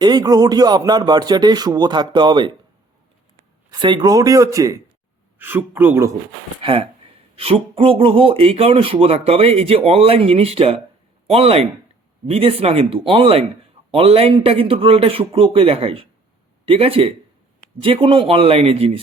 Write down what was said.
এই গ্রহটিও আপনার বার্থ চার্টে শুভ থাকতে হবে। সেই গ্রহটি হচ্ছে শুক্র গ্রহ। হ্যাঁ, শুক্র গ্রহ এই কারণে শুভ থাকতে হবে। এই যে অনলাইন জিনিসটা, অনলাইন, বিদেশ না কিন্তু, অনলাইনটা কিন্তু টোটালটা শুক্রকে দেখায়, ঠিক আছে? যে কোনো অনলাইনের জিনিস।